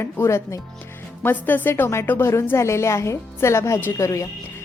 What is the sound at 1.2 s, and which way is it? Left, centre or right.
A woman's voice, left.